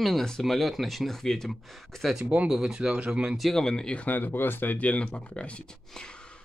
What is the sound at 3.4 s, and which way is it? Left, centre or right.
Speech, centre.